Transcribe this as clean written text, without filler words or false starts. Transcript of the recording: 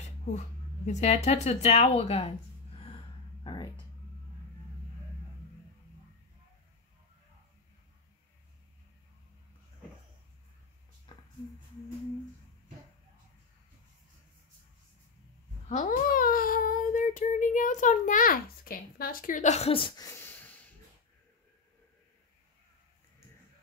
Ooh, you can see I touched the towel, guys. All right. Oh, they're turning out so nice. Okay, flash cure those.